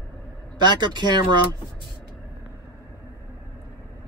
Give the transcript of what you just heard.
Backup camera.